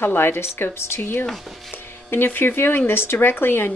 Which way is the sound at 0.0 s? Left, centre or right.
Left.